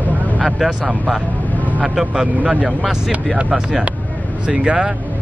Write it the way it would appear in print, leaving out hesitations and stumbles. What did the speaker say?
Ada sampah, ada bangunan yang masif di atasnya, sehingga